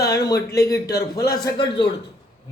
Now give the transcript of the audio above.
म्हटले की टरफलासकट जोडतो.